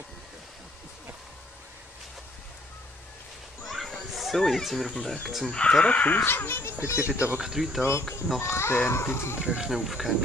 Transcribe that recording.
So, jetzt sind wir auf dem Weg zum Tabakhaus. Dort wird der Tabak 3 Tage nach der Ernte zum Trocknen aufgehängt.